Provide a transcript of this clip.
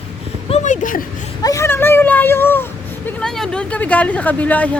Oh my God! Ayan, ang layo-layo! Tingnan nyo, doon kami galing sa kabila. Ayan.